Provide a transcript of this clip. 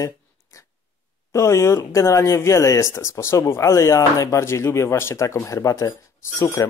To generalnie wiele jest sposobów, ale ja najbardziej lubię właśnie taką herbatę z cukrem.